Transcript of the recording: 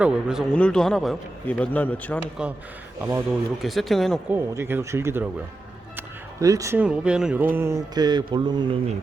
그래서 오늘도 하나 봐요. 이게 몇 날 며칠 하니까 아마도 이렇게 세팅해 놓고 어제 계속 즐기더라고요. 1층 로비에는 이렇게 ballroom이.